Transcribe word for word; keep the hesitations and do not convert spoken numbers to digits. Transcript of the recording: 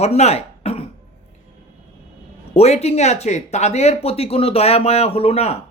ধর্নায় ওয়েটিংয়ে আছে, তাদের প্রতি কোনো দয়ামায়া হলো না।